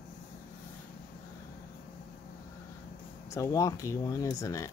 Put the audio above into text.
It's a wonky one, isn't it?